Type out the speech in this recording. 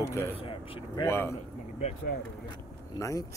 Okay. See the battery on the back side over there.